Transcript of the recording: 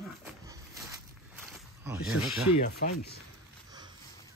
Just a Oh, yeah, look at sheer face.